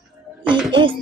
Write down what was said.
Y.